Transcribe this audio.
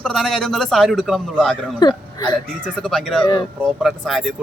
പ്രധാന കാര്യം എന്നുള്ള സാരി ഉടുക്കണം എന്നുള്ള ആഗ്രഹം കൊണ്ട്. അല്ല, ടീച്ചേഴ്സ് ഒക്കെ ഭയങ്കര പ്രോപ്പറായിട്ട് സാരി ഒക്കെ.